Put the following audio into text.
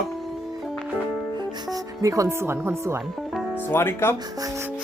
นี่คนสวนคนสวน สวัสดีครับ.